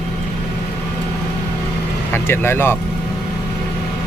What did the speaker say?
1,700 รอบ